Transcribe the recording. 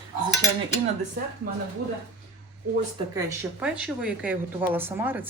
Звичайно, і на десерт в мене буде ось таке ще печиво, яке я готувала сама.